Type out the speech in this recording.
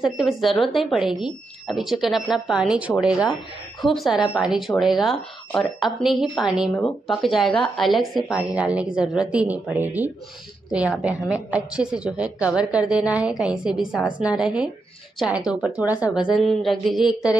सकते, बस ज़रूरत नहीं पड़ेगी। अभी चिकन अपना पानी छोड़ेगा, खूब सारा पानी छोड़ेगा और अपने ही पानी में वो पक जाएगा, अलग से पानी डालने की ज़रूरत ही नहीं पड़ेगी। तो यहाँ पे हमें अच्छे से जो है कवर कर देना है, कहीं से भी सांस ना रहे। चाहे तो ऊपर थोड़ा सा वज़न रख दीजिए एक तरह।